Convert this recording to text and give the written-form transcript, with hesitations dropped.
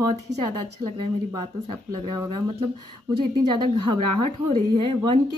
बहुत ही ज़्यादा अच्छा लग रहा है, मेरी बातों से आपको लग रहा होगा, मतलब मुझे इतनी ज़्यादा घबराहट हो रही है। 1K।